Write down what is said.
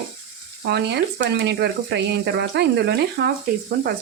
Onions 1 minute వరకు fry అయిన తర్వాత ఇందులోనే half tea spoon పసుపు.